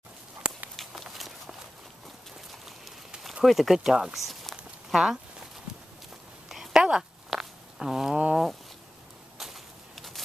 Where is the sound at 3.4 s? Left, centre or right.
Centre.